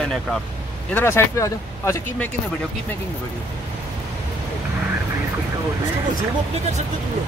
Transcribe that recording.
Aircraft. इधर side पे आ जाओ। अच्छा, keep making the video, keep making the video. इसको जूम अप नहीं कर सकते तुम लोग?